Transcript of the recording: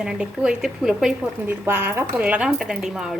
ఎక్కువ అయితే పులుపు అయిపోతుంది. ఇది బాగా పుల్లగా ఉంటుందండి ఈ మామిడి.